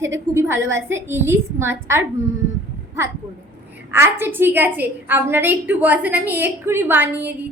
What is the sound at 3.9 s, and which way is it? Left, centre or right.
A woman's voice, centre.